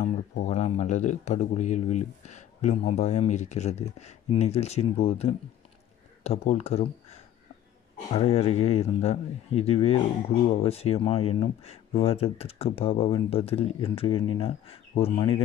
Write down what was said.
போகலாம் அல்லது படுகுழியில் விழும் அபாயம் இருக்கிறது. இந்நிகழ்ச்சியின் போது தபோல்கரும் அறையருகே இருந்தார். இதுவே குரு அவசியமா என்னும் விவாதத்திற்கு பாபாவின் பதில் என்று எண்ணினார். ஒரு மனிதன்.